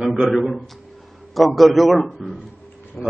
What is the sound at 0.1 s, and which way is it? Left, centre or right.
A man's voice, centre.